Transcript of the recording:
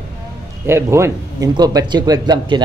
ए भुवन, इनको बच्चे को एकदम किनारे।